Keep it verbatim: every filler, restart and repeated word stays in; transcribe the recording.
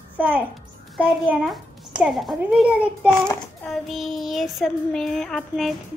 Five कर दिया ना। चलो अभी वीडियो देखते हैं। अभी ये सब मैंने आपने।